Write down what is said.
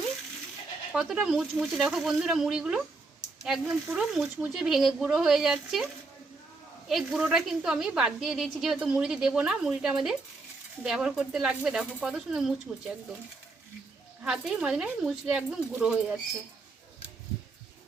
কতটা মুচমুচে দেখো বন্ধুরা, মুড়িগুলো একদম পুরো মুচমুচে ভেঙে গুঁড়ো হয়ে যাচ্ছে। এই গুঁড়োটা কিন্তু আমি বাদ দিয়ে দিয়েছি, যেহেতু মুড়িতে দেবো না, মুড়িটা আমাদের ব্যবহার করতে লাগবে। দেখো কত সুন্দর মুচমুচে, একদম হাতেই মানে মুচলে একদম গুঁড়ো হয়ে যাচ্ছে।